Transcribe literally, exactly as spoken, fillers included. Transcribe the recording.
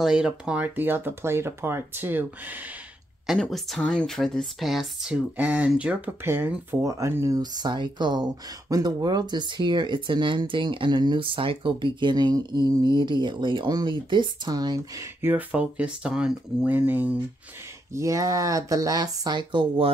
Played a part, the other played a part too. And it was time for this past to end. You're preparing for a new cycle. When the world is here, it's an ending and a new cycle beginning immediately. Only this time, you're focused on winning. Yeah, the last cycle was.